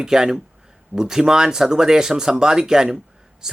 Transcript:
ക്കാനും ബുദ്ധിമാൻ സതുപദേശം സമ്പാദിക്കാനും.